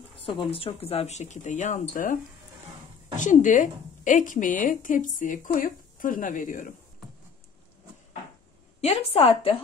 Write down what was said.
Sobamız çok güzel bir şekilde yandı. Şimdi ekmeği tepsiye koyup fırına veriyorum. Yarım saatte.